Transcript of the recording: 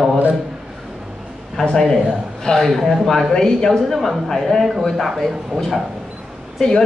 我覺得太犀利啦。係啊，同埋你有少少問題咧，佢會答你好長。即係如果。